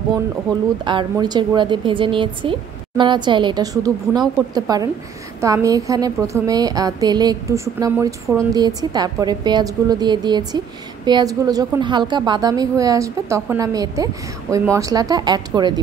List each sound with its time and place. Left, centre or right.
0.8 s a woman's voice: centre